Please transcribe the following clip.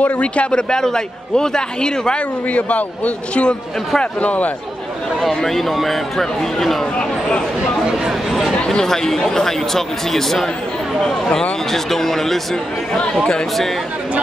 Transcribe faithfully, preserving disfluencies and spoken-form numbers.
The recap of the battle, like, what was that heated rivalry about? Was you and, and Prep and all that? Oh man, you know, man, Prep, he, you know, you know how you, you know how you talking to your son, uh-huh. and you just don't want to listen. Okay. You know what I'm saying?